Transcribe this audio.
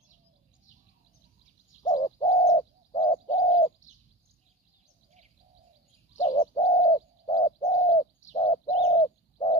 (no speech)